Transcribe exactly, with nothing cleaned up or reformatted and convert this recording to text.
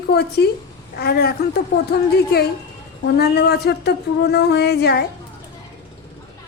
কচি, আর এখন তো প্রথম দিকেই, অন্যান্য বছর তো পুরনো হয়ে যায়।